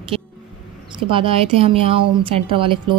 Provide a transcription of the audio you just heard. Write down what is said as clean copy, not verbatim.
के। उसके बाद आए थे हम यहाँ होम सेंटर वाले फ्लोर।